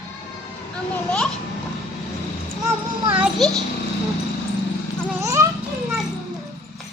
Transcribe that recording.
ಆಮೇಲೆ ಮಮ್ಮು ಮಾಡಿ, ಆಮೇಲೆ ತಿನ್ನೋದು.